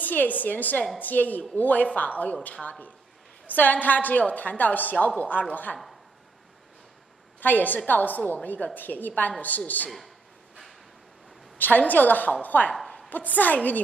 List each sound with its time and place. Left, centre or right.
0.0 s a woman's voice: left
7.3 s a woman's voice: left
9.8 s a sound: centre
11.5 s a woman's voice: left